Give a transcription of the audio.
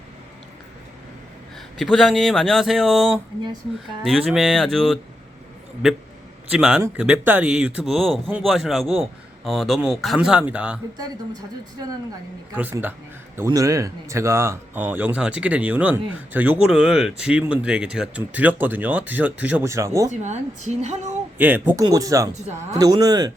비포장님 안녕하세요. 안녕하십니까. 네, 요즘에 아주 맵지만 그 맵다리 유튜브 홍보하시라고 너무 감사합니다. 맵다리 너무 자주 출연하는 거 아닙니까? 그렇습니다. 네. 오늘 제가 영상을 찍게 된 이유는 제가 요거를 지인분들에게 제가 좀 드렸거든요. 드셔보시라고. 맵지만 진 한우 예, 볶음 고추장. 고추장. 근데 오늘